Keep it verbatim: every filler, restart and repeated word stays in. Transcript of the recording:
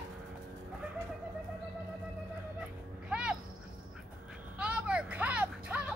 Come. Over, come, tall.